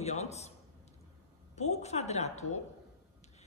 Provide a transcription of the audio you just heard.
Pół kwadratu.